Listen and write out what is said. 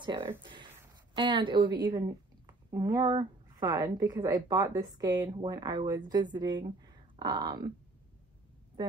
Together. And it would be even more fun because I bought this skein when I was visiting the